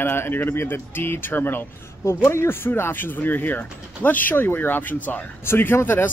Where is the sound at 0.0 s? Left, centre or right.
Left.